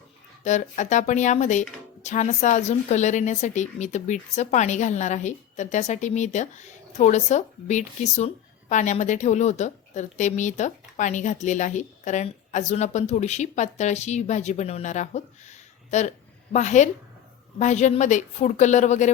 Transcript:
तर आता आपण यामध्ये छान असा अजून कलर येण्यासाठी मी इथं बीटचं पाणी घालणार आहे. तर त्यासाठी मी इथं थोडंसं बीट किसून पाण्यामध्ये ठेवलं होतं, तर ते मी इथं पाणी घातलेलं आहे, कारण अजून आपण थोडीशी पातळ अशी ही भाजी बनवणार आहोत. तर बाहेर भाज्यांमध्ये फूड कलर वगैरे.